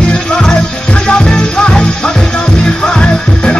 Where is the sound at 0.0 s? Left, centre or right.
Centre.